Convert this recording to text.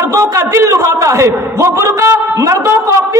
मर्दों का दिल लुभाता है, वो बुर्का मर्दों को अपनी।